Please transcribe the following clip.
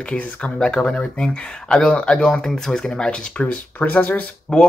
Cases coming back up and everything. I don't think this movie's gonna match its previous predecessors, but we'll